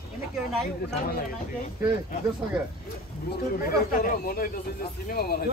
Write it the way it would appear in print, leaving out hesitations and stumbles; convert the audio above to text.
মনে হইতেছে যে সিনেমা।